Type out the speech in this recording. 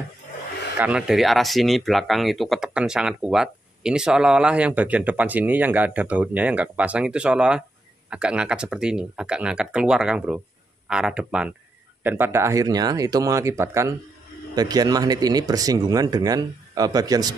Karena dari arah sini belakang itu ketekan sangat kuat, ini seolah-olah yang bagian depan sini yang nggak ada bautnya, yang nggak kepasang itu seolah-olah agak ngangkat seperti ini, agak ngangkat keluar Kang Bro, arah depan. Dan pada akhirnya itu mengakibatkan bagian magnet ini bersinggungan dengan bagian.